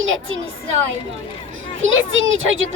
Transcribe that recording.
Milletin İsrail. Filistinli çocuklar.